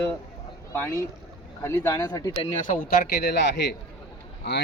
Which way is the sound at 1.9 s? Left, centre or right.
Left.